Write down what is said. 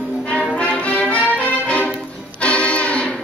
(no speech)